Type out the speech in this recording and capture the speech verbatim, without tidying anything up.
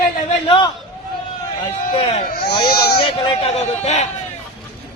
Level ಅಷ್ಟೇ, vibe ಹಂಗೆ collect ಆಗೋಗುತ್ತೆ.